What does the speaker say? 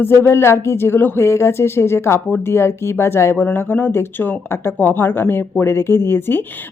Usable আর কি যেগুলো হয়ে গেছে সেই যে কাপড় দিয়ে আর কি বা যাই বলো না কেন, দেখছো একটা কভার আমি করে রেখে দিয়েছি।